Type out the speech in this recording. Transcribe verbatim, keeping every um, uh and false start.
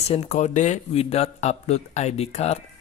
Code without upload I D card.